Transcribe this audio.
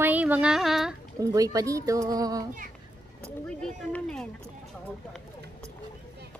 May mga unggoy pa dito. Unggoy dito nun eh. Nakita ko.